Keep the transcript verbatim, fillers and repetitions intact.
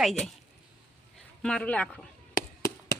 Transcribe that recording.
જાય મારું લાખો.